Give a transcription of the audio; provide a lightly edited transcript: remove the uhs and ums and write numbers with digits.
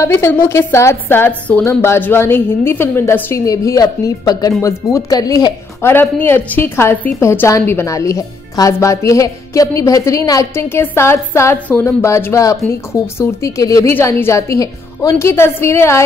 पंजाबी फिल्मों के साथ साथ सोनम बाजवा ने हिंदी फिल्म इंडस्ट्री में भी अपनी पकड़ मजबूत कर ली है और अपनी अच्छी खासी पहचान भी बना ली है। खास बात यह है कि अपनी बेहतरीन एक्टिंग के साथ साथ सोनम बाजवा अपनी खूबसूरती के लिए भी जानी जाती हैं। उनकी तस्वीरें आए।